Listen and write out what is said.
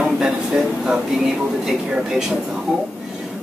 Own benefit of being able to take care of patients at home.